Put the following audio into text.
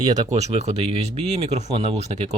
Є також виходи USB, мікрофон, навушники.